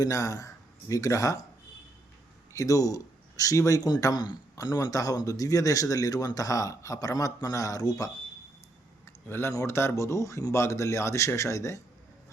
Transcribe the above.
ವಿಗ್ರಹ ಇದು ಶ್ರೀವೈಕುಂಠಂ ಅನ್ನುವಂತಹ ಒಂದು ದಿವ್ಯ ದೇಶದಲ್ಲಿರುವಂತಹ ಆ ಪರಮಾತ್ಮನ ರೂಪ. ಇವೆಲ್ಲ ನೋಡ್ತಾ ಇರ್ಬೋದು. ಹಿಂಭಾಗದಲ್ಲಿ ಆದಿಶೇಷ ಇದೆ.